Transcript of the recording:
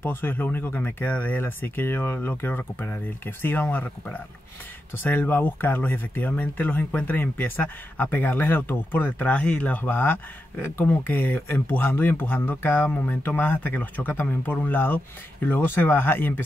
Esposo y es lo único que me queda de él, así que yo lo quiero recuperar. Y el que sí, vamos a recuperarlo. Entonces él va a buscarlos y efectivamente los encuentra y empieza a pegarles el autobús por detrás y los va como que empujando y empujando cada momento más hasta que los choca también por un lado, y luego se baja y empieza.